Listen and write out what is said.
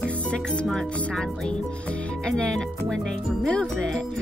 6 months, sadly. And then when they remove it,